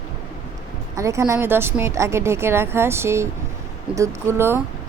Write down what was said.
আর এখানে আমি 10 মিনিট আগে ঢেকে রাখা সেই দুধগুলো।